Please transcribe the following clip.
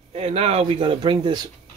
And now we're going to bring this